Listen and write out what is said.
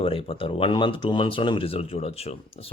అయిపోతారు. 1 మంత్ 2 మంత్స్లోనే మీరు రిజల్ట్ చూడొచ్చు.